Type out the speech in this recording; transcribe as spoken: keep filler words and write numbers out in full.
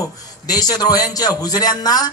देशद्रोह्यांच्या हुजऱ्यांना.